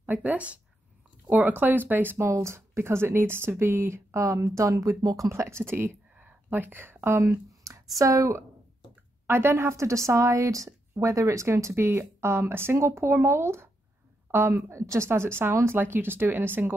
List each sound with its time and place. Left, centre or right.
0.0 s speech: right
2.1 s speech: right
4.1 s speech: right
6.1 s a sound: right
7.2 s a woman's voice: right
9.3 s speech: right
15.0 s speech: right